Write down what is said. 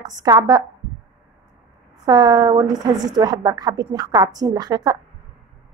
كعبه، فوليت هزيت واحد برك، حبيت ناخذ كعبتين الحقيقة.